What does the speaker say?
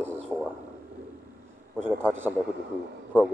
This is for. Wish I could talk to somebody who programmed.